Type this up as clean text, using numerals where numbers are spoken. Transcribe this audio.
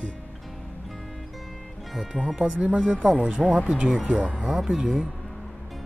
Ó, tem um rapaz ali, mas ele tá longe. Vamos rapidinho aqui, ó. Rapidinho.